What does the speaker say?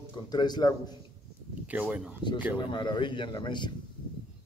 Con tres lagos. Qué bueno. Eso es una maravilla en la mesa.